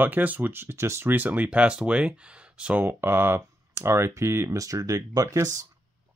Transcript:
Butkus, which just recently passed away. So RIP Mr. Dick Butkus.